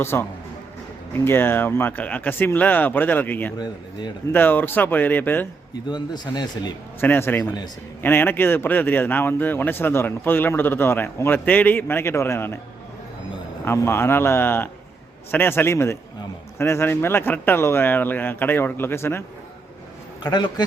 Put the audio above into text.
வருஷம் இங்கே கசிமில் புரைதால இருக்கீங்க. ஒரே இதில் இதே இடம். இந்த work shop area பேர்? இது வந்து சனே சலீம். சனியா சலீம். சனே சலீம். ஏன்னா எனக்கு இது புரைதா தெரியாது. நான் வந்து ஒனேஸ்லேருந்து வரேன், 30 கிலோமீட்டர் தூரத்தை வரேன். உங்களை தேடி மெனக்கெட்டு வரேன் நான். ரொம்ப நல்லது. ஆமாம், அதனால் சனியா சலீம் இது. ஆமாம். சனியா சலீம் எல்லாம் கரெக்டாக கடையோட லொக்கேஷனு. கடை.